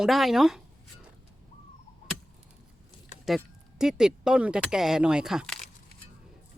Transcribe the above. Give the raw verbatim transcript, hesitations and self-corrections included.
ได้เนาะ แต่ที่ติดต้นมันจะแก่หน่อยค่ะ